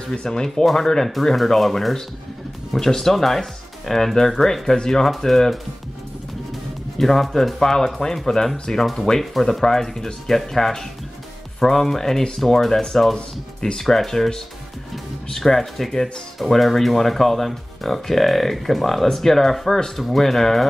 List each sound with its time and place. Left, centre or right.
0.1 s speech: centre
7.0 s speech: centre
13.1 s speech: centre